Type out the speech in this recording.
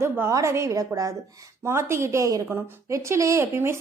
வாடவே விடக்கூடாது, மாற்றிக்கிட்டே இருக்கணும். வெற்றிலையே எப்பயுமே.